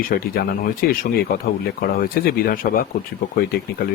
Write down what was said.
বিষয়টি জানানো হয়েছে। এর সঙ্গে একথা উল্লেখ করা হয়েছে যে বিধানসভা কর্তৃপক্ষ এই টেকনিক্যাল।